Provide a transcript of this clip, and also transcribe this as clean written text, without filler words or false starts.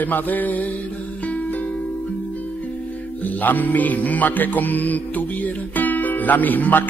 De madera, la misma que contuviera, la misma.